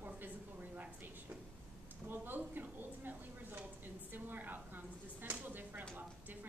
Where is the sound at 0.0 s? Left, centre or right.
Right.